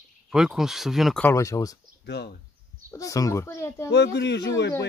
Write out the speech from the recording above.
Păi cum să vină calul aici, auzi? Da. Singur. Bă, grijă, băi.